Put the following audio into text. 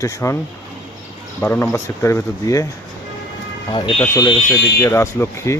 Station 12 নম্বর সেক্টরের ভেতর দিয়ে, আর এটা চলে গেছে এদিক দিয়ে রাজলক্ষ্মী।